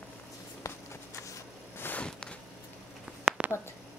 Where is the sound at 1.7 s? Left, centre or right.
Left.